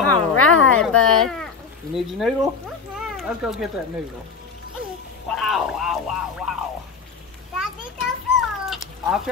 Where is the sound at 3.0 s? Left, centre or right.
Centre.